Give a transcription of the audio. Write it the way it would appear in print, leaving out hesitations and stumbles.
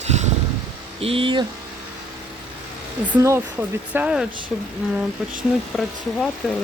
І знов обіцяють, що почнуть працювати.